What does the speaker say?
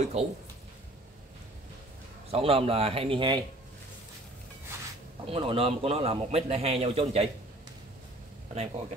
Cũ. Sổ nôm là 22. Tổng cái nồi nôm của nó là 1,02 m nha chú anh chị. Anh em coi.